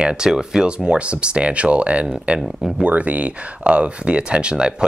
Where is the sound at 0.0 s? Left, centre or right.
Centre.